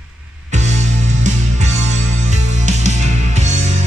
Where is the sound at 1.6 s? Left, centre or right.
Centre.